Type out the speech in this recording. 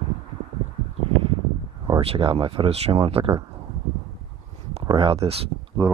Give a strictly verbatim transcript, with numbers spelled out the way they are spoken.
Or check out my photo stream on Flickr, or how this little